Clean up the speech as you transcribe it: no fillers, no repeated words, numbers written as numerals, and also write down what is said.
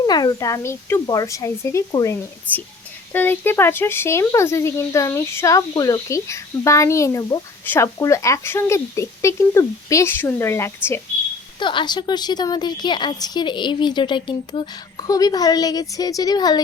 নাড়ুটা আমি একটু বড় সাইজেরই করে নিয়েছি। তো দেখতে পাচ্ছ সেম প্রসেসে কিন্তু আমি সবগুলোকেই বানিয়ে নেব। সবগুলো একসঙ্গে দেখতে কিন্তু বেশ সুন্দর লাগছে। তো আশা করছি তোমাদেরকে আজকের এই ভিডিওটা কিন্তু খুবই ভালো লেগেছে। যদি ভালো